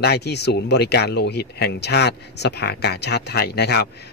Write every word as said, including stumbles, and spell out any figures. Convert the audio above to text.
ได้ที่ศูนย์บริการโลหิตแห่งชาติสภากาชาดไทยนะครับ